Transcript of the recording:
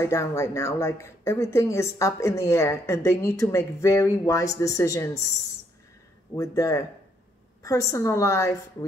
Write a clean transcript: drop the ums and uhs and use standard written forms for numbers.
Down right now. Like everything is up in the air and they need to make very wise decisions with their personal life,